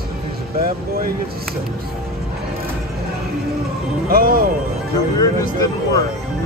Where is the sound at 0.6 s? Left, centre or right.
Right.